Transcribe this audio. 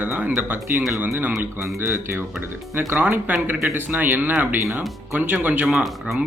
தான் இந்த பத்தியங்கள் வந்து நம்மளுக்கு வந்து தேவைப்படுது. இந்த கிரானிக் பேன்கிரியாடைட்டிஸ்னா என்ன அப்படின்னா, கொஞ்சம் கொஞ்சமாக ரொம்ப